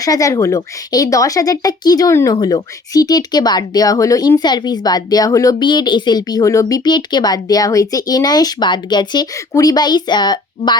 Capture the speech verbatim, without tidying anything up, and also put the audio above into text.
হাজার হলো। এই দশ হাজারটা কী জন্য হলো? সিটেটকে বাদ দেওয়া হলো, ইন সার্ভিস বাদ দেওয়া হলো, B Ed SLP হলো, বিপিএডকে বাদ দেওয়া হয়েছে, এনআইএস বাদ গেছে, কুড়ি বাইশ বাদ।